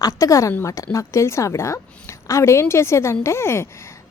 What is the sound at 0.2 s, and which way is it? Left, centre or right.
A woman's voice, left.